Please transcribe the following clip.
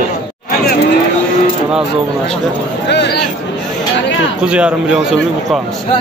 Mana aziz obunachilar. 9,5 million so'mlik buqamiz.